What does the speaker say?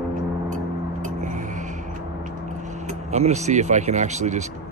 I'm gonna see if I can actually just